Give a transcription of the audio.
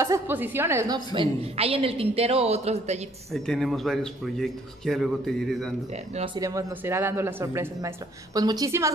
Exposiciones, ¿no? Sí. Ahí en el tintero otros detallitos. Ahí tenemos varios proyectos que ya luego te iré dando. Nos irá dando las sorpresas, maestro. Pues muchísimas